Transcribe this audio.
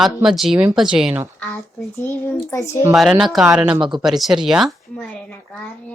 ఆత్మ జీవింపజేయును. ఆత్మ జీవింపజే. మరణ కారణమగు పరిచర్య. మరణ.